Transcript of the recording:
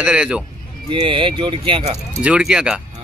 इधर है जो ये है जोड़कियां का। जोड़कियां का।